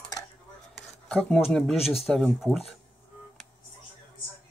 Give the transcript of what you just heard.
Как можно ближе ставим пульт.